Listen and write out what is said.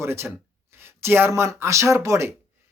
করেছেন। চেয়ারম্যান আসার পরে।